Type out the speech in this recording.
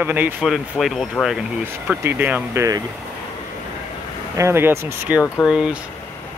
Have an 8-foot inflatable dragon who is pretty damn big. And they got some scarecrows.